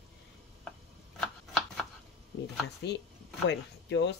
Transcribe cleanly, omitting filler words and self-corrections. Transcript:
Miren, así. Bueno, yo